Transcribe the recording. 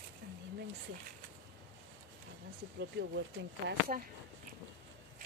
Anímense, hagan su propio huerto en casa.